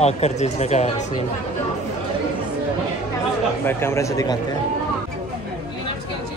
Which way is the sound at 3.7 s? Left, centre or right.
Centre.